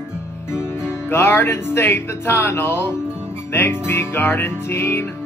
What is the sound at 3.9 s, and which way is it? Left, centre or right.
Speech, left.